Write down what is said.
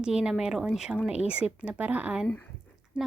Na mayroon siyang naisip na paraan na